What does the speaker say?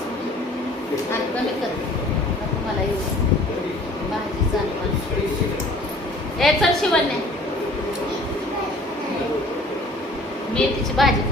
आणि कमी कर, नको मला एवढं भाजी चांगली. ए चल शिवण्या, मेथीची भाजी.